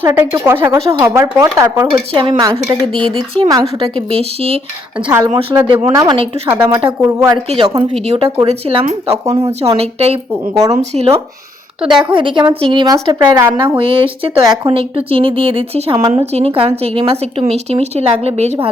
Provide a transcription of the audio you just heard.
মশলাটা একটু কষা কষা হবার পর তারপর হচ্ছে আমি মাংসটাকে দিয়ে দিচ্ছি। মাংসটাকে বেশি ঝাল মশলা দেবো না, মানে একটু সাদামাটা করবো আর কি। যখন ভিডিওটা করেছিলাম তখন হচ্ছে অনেকটাই গরম ছিল। তো দেখো এদিকে আমার চিংড়ি মাছটা প্রায় রান্না হয়ে এসছে। তো এখন একটু চিনি দিয়ে দিচ্ছি, সামান্য চিনি, কারণ চিংড়ি মাছ একটু মিষ্টি মিষ্টি লাগলে বেশ ভালো।